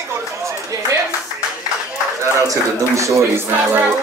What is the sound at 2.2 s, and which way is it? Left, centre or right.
Speech, right.